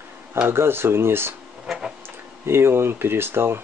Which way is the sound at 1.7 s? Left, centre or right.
Centre.